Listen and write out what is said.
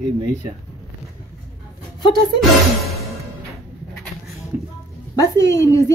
Imeisha. Photosynthesis. Basi niuzie.